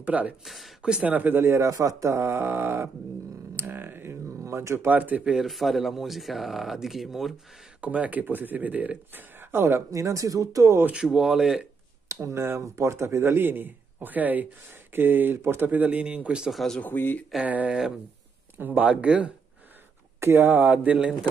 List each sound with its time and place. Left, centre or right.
0.0 s speech: right
1.7 s speech: right
3.5 s a sound: right
4.8 s speech: right
5.4 s speech: centre
7.8 s speech: centre; by 9.8 s right
9.8 s speech: right
11.1 s speech: centre
12.1 s speech: right; by 16.4 s centre
16.8 s speech: left
17.4 s speech: centre
20.2 s speech: right